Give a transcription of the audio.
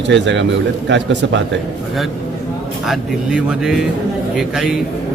40 जागा मिळवल्यात, काय कसं पाहताय? बघा, आज दिल्लीमध्ये जे काही